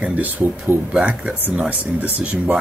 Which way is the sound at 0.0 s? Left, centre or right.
Right.